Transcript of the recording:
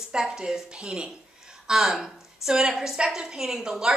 Perspective painting. So in a perspective painting, the large